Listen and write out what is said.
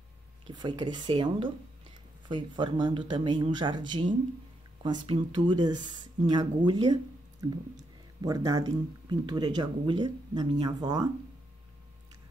Que foi crescendo, foi formando também um jardim com as pinturas em agulha, bordado em pintura de agulha, da minha avó.